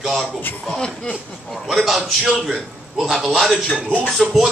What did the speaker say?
God will provide. What about children? We'll have a lot of children. Who will support